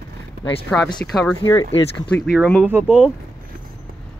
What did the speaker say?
Nice privacy cover here. It is completely removable.